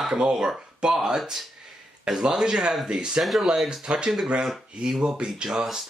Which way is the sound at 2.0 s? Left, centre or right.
Centre.